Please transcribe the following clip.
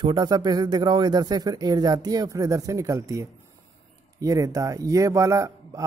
छोटा सा पैसेज दिख रहा होगा, इधर से फिर एयर जाती है और फिर इधर से निकलती है, ये रहता है। ये वाला।